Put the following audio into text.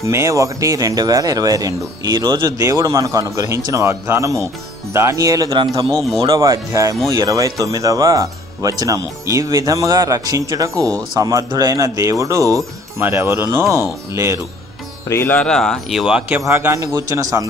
మే 1, 2022. ఈరోజు దేవుడు మనకు అనుగ్రహించిన వాగ్దానము దానియేలు గ్రంథము 3వ అధ్యాయము 29వ వచనము. ఈ విధముగా రక్షించుటకు సమర్థుడైన దేవుడు మరెవరునూ లేరు. ప్రియులారా, ఈ వాక్య భాగాన్ని గూర్చిన సందర్భం.